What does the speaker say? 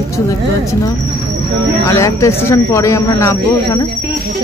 কিছু দেখতে পাচ্ছি না। আর একটা স্টেশন পরে আমরা নামবো এখানে।